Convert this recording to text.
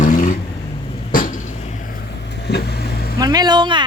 มันไม่ลงอ่ะ